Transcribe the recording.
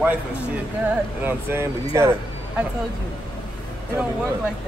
Wife and shit. You know what I'm saying? But you gotta. I told you. It don't work like that.